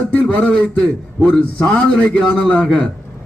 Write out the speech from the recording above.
வர வைத்து ஒரு சாதனைக்கு ஆனதாக.